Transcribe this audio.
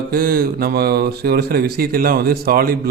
நம்ம ஒரு சில விஷயத்தெல்லாம் வந்து.